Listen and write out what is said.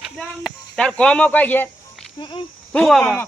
તાર કોમો કઈ ઘેર? શું કોમ?